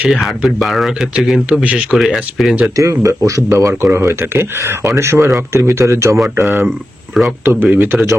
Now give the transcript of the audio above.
সেই হার্টবিট বাড়ানোর ক্ষেত্রে কিন্তু বিশেষ করে অ্যাসপিরিন জাতীয় ওষুধ ব্যবহার করা হয়ে থাকে। অনেক সময় রক্তের ভিতরে রক্ত ভিতরে।